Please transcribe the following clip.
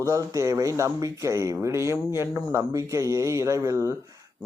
முதல் தேவை நம்பிக்கை. விடியும் என்னும் நம்பிக்கையே இரவில்.